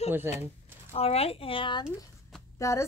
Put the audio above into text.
Was in. All right, and that is.